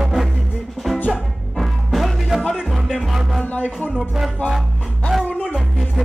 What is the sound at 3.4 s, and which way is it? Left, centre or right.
Music, left.